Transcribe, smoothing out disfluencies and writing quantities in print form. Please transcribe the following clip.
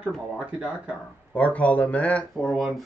Milwaukee.com. Or call them at 414.